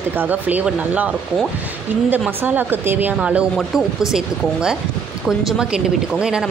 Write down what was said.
Flavour நல்லாயிருக்கும். இந்த மசாலாவுக்கு தேவையான அளவு மட்டும் உப்பு சேர்த்துக்கோங்க. கொஞ்சமாக கிண்டி விட்டுக்கோங்க. ஏன்னா நம்ம